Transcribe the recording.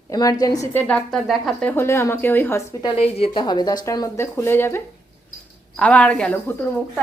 এমার্জেন্সিতে doctor দেখাতে হলে আমাকে ওই হসপিটালেই যেতে হবে, 10টার মধ্যে খুলে যাবে। আবার গেল ভুতুর মুখটা।